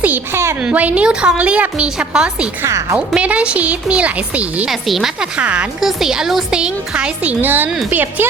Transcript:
สีแผ่น ไวนิลทองเรียบมีเฉพาะสีขาว เมทัลชีตมีหลายสี แต่สีมาตรฐานคือสีอลูซิงค์คล้ายสีเงิน เปรียบเทียบ